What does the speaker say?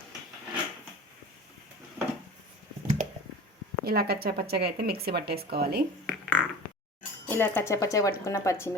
ఇలా కచ్చపచ్చగా అయితే మిక్సీ పట్టేసుకోవాలి. ఇలా కచ్చపచ్చగా పట్టుకున్న పచ్చిమిర్చి.